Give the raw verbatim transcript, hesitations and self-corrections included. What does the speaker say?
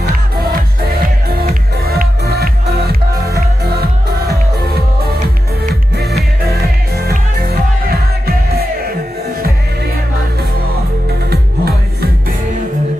Abgrund stehen. Oh, oh, oh, oh, oh, oh. Mit dir will ich durchs Feuer gehen. Stell dir mal vor, heute wäre.